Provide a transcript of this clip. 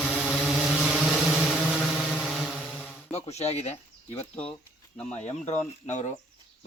ತುಂಬ ಖುಷಿಯಾಗಿದೆ. ಇವತ್ತು ನಮ್ಮ ಎಮ್ ಡ್ರೋನ್ನವರು.